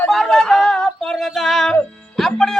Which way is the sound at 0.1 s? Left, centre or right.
Centre.